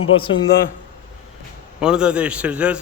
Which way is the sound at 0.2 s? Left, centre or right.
Centre.